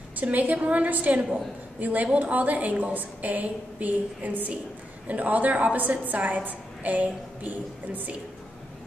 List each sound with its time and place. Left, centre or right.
0.2 s a woman's voice: right